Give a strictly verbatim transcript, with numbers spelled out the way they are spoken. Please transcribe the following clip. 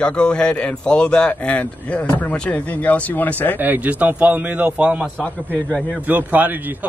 Y'all go ahead and follow that. And yeah, that's pretty much it. Anything else you want to say? Hey, just don't follow me though. Follow my soccer page right here, Phil Prodigy.